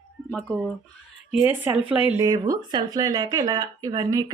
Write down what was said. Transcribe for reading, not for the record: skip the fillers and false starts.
మాకు ఏ సెల్ఫ్లు అవి లేవు. సెల్ఫ్లు లేక ఇలా ఇవన్నీ.